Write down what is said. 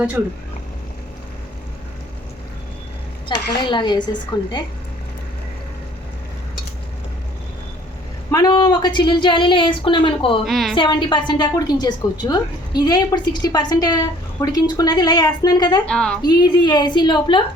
చూడు, చక్కగా ఇలా వేసేసుకుంటే మనం ఒక చిల్లులు జాలీలో వేసుకున్నాం అనుకో, 70% దాకా ఉడికించేసుకోవచ్చు. ఇదే ఇప్పుడు 60% ఉడికించుకున్నది ఇలా వేస్తున్నాను కదా, ఇది వేసి లోపల.